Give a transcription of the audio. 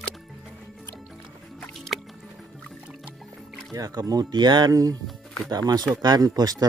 Ya, kemudian kita masukkan booster.